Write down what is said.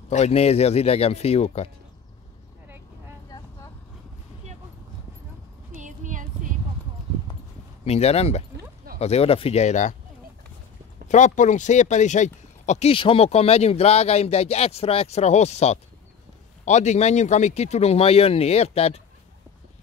Hogy nézi az idegen fiúkat. Nézd, milyen szép apa. Minden rendben? Azért odafigyelj rá. Trappolunk szépen, és a kis homokon megyünk, drágáim, de egy extra-extra hosszat. Addig menjünk, amíg ki tudunk majd jönni, érted?